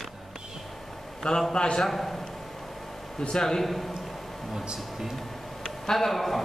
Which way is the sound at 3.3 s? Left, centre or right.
Centre.